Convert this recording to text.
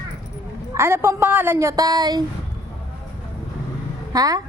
Ano pong pangalan nyo, Tay? Ha?